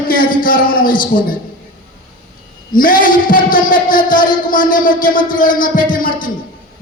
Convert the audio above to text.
ಅಧಿಕಾರವನ್ನು ವಹಿಸಿಕೊಂಡೆ. ಮೇ 29ನೇ ತಾರೀಕು ಮಾನ್ಯ ಮುಖ್ಯಮಂತ್ರಿಗಳನ್ನ ಭೇಟಿ ಮಾಡ್ತೀನಿ.